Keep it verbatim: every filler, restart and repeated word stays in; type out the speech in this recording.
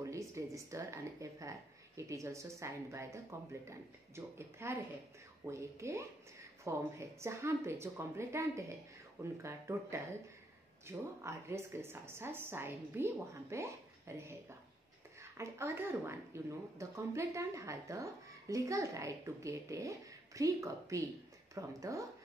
Police register and F I R. It is also signed by the complainant. जो F I R है वो एक form है जहाँ पे जो कंप्लेनेंट है उनका टोटल जो एड्रेस के साथ साथ साइन भी वहाँ पे रहेगा। And other one, you know, the complainant has the legal right to get a free copy from the